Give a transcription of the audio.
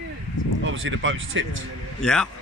Obviously the boat's tipped. Yeah.